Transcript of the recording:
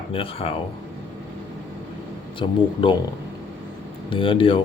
เนื้อขาว จมูกโด่ง เนื้อเดียว